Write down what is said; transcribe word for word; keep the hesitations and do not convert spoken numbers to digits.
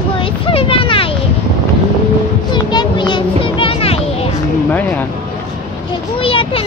술변아이. 술개구리는 술변아이예요. 음, 맞아. 개구리한테는.